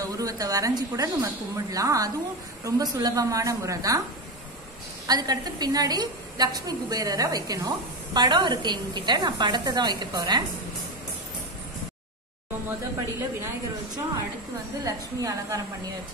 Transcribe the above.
உருவத்தை வரைஞ்சி கூட நம்ம கும்பிடலாம். அதுவும் ரொம்ப சுலபமான முறை தான். அதுக்கடுத்து பின்னாடி லக்ஷ்மி குபேரரை வைக்கணும். படம் இருக்கு என்கிட்ட, நான் படத்தை தான் வைக்க போறேன். மொத படியில விநாயகர் வச்சோம். அடுத்து வந்து லக்ஷ்மி அலங்காரம் பண்ணி வச்சு.